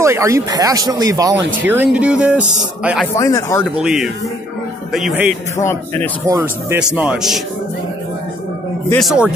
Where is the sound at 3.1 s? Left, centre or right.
Centre.